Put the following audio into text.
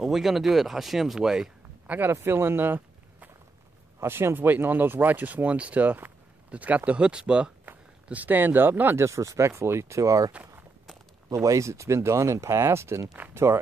We're going to do it Hashem's way. I got a feeling Hashem's waiting on those righteous ones that's got the chutzpah to stand up, not disrespectfully to the ways it's been done in past and to our